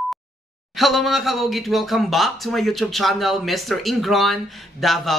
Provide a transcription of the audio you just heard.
Hello mga kalugit! Welcome back to my YouTube channel, Mr. Ingrown Davao.